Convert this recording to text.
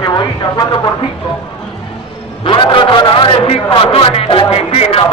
Cebollita, 4 por 5. 4 tronadores, 5 suenes, la Chichina.